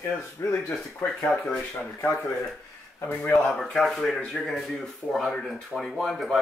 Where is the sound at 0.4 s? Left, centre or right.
Left.